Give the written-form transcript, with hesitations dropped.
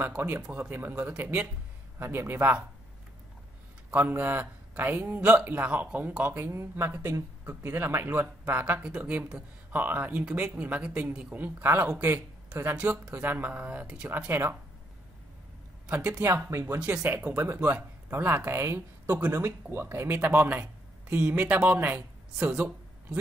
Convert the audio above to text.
Mà có điểm phù hợp thì mọi người có thể biết điểm để vào. Còn cái lợi là họ cũng có cái marketing cực kỳ rất là mạnh luôn, và các cái tựa game họ incubate cũng như marketing thì cũng khá là ok thời gian trước, thời gian mà thị trường uptrend đó. Phần tiếp theo mình muốn chia sẻ cùng với mọi người đó là cái tokenomics của cái Metabomb này. Thì Metabomb này sử dụng.